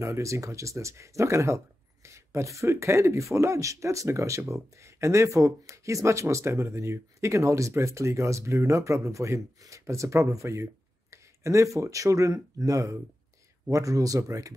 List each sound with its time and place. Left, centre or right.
0.0 s speech: right